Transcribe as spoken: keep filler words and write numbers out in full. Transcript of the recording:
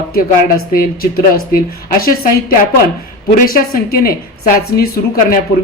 वाक्य कार्ड असतील, चित्र असतील, असे साहित्य आपण पुरेशा संख्येने चाचणी सुरू करण्यापूर्वी.